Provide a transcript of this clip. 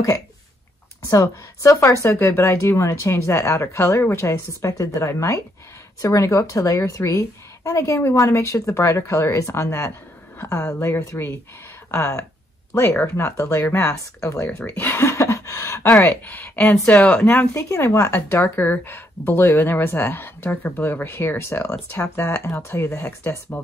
Okay, so far so good, but I do want to change that outer color, which I suspected that I might. So we're going to go up to layer 3. And again, we want to make sure that the brighter color is on that layer 3 layer, not the layer mask of layer 3. All right, and so now I'm thinking I want a darker blue, and there was a darker blue over here. So let's tap that, and I'll tell you the hexadecimal.